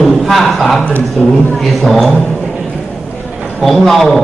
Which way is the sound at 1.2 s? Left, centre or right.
Centre.